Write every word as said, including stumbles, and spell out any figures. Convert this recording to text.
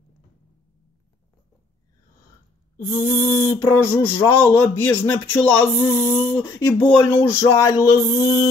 З-з-з, прожужжала обиженная пчела, з-з-з, и больно ужалила. З-з.